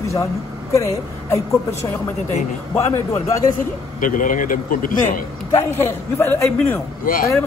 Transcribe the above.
Dirigeant ñu créé ay compétition yoo xamante ne tey boo amee doole doo agressé ji. Dëgg la, da ngay dem compétition yi. Mais gars yi xeex ñu fay ay millions. Da ngay dem.